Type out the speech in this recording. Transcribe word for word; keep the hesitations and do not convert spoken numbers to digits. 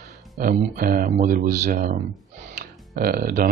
um, uh, model with um, uh,